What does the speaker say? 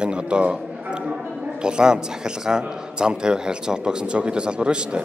Энэ одоо дулаан, цахилгаан, зам тээвэр, харилцаа холбоо гэсэн цөөхөн хэдэн салбар байна шүү дээ.